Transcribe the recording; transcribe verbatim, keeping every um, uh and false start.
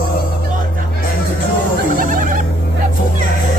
And the glory.